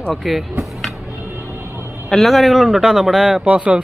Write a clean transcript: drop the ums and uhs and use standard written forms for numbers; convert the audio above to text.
Okay, എല്ലാ കാര്യങ്ങളും ഉണ്ട് കേട്ടോ നമ്മുടെ പോസ്റ്റ്.